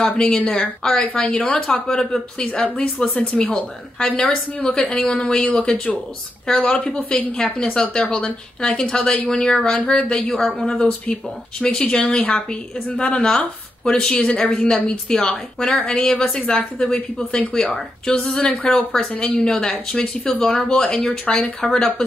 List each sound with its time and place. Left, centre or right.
0.2 s speech: centre
2.6 s a woman's voice: left
3.0 s a woman's voice: centre
10.8 s a woman's voice: left
12.2 s a woman's voice: left
12.4 s a woman's voice: centre